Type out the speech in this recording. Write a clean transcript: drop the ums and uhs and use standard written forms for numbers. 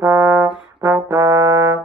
(no speech)